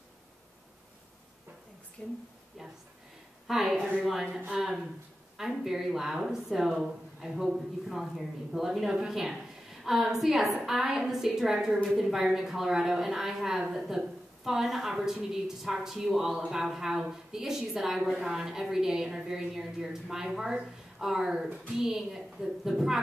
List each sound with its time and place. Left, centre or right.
2.0 s speech: centre
3.4 s a woman's voice: centre